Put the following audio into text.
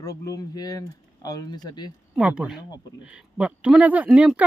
Bloom हे आवळणीसाठी वापरलं. वापरले. बरं, तुम्हाला आता नेमका.